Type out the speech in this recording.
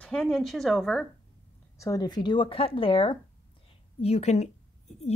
10 inches over so that if you do a cut there, you can